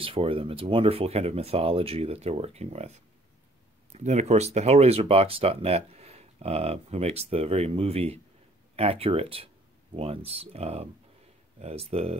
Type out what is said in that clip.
For them. It's a wonderful kind of mythology that they're working with. Then, of course, the hellraiserbox.net, who makes the very movie accurate ones, as the